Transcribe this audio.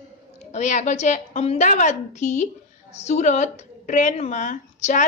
હવે આગળ છે, અમદાવાદથી સુરત ટ્રેનમાં 4